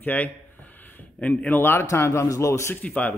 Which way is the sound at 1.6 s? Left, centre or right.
Left.